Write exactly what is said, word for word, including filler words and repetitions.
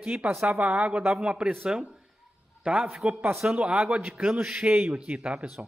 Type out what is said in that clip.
Aqui passava água, dava uma pressão, tá? Ficou passando água de cano cheio aqui, tá, pessoal?